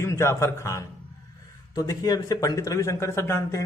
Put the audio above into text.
जाफर खान। तो देखिए अब इसे पंडित रविशंकर सब जानते हैं।